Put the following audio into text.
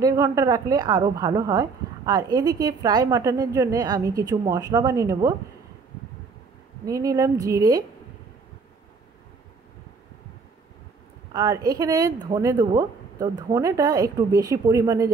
1.5 ঘন্টা রাখলে আরও ভালো হয়। আর এদিকে ফ্রাই মাটনের জন্যে আমি কিছু মশলা বানিয়ে নেব। নিয়ে নিলাম জিরে, আর এখানে ধনে দেবো। তো ধনেটা একটু বেশি পরিমাণে।